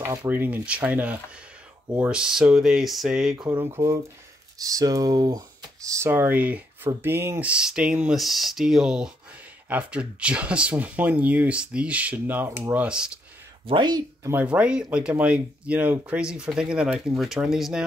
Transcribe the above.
Operating in China, or so they say, quote unquote. So sorry for being stainless steel. After just one use, these should not rust. Right? Am I right? Like, am I, you know, crazy for thinking that I can return these now?